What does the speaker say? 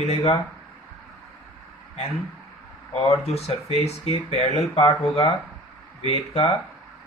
मिलेगा एन, और जो सरफेस के पैरेलल पार्ट होगा वेट का।